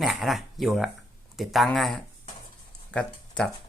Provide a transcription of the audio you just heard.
หนานะอยู่ละติดตั้งง่ายฮะ ก็จัด